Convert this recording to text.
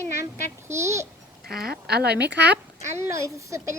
น้ำกะทิ ครับ อร่อยไหมครับ อร่อยสุดๆไป